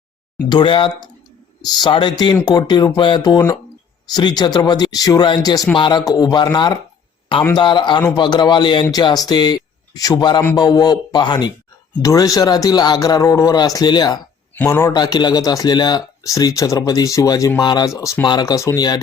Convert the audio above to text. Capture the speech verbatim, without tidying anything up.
धुळ्यात साडेतीन कोटी रुपयातून श्री छत्रपती शिवरायांचे स्मारक उभारणार, आमदार अनुप अग्रवाल यांच्या हस्ते शुभारंभ व पाहणी. धुळे शहरातील आग्रा रोडवर असलेल्या मनोहर टाकीलगत असलेल्या श्री छत्रपती शिवाजी महाराज स्मारक असून या.